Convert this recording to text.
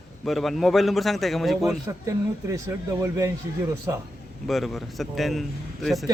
बरं बरं, mobile number सांगताय का म्हणजे कोण? 9763828206. बरं बरं, 9763.